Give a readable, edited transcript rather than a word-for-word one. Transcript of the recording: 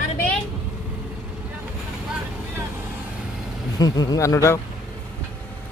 Arvin? Ano daw?